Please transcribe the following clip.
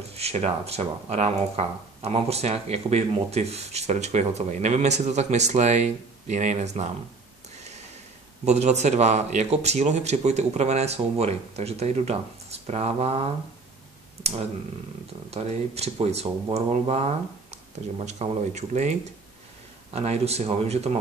Šedá třeba a dám OK. A mám prostě nějak jakoby motiv čtverečkový hotový. Nevím, jestli to tak myslej, jiný neznám. Bod 22. Jako přílohy připojte upravené soubory. Takže tady jdu do zpráva, tady připojit soubor volba, takže mačkám levý čudlík a najdu si ho. Vím, že to mám.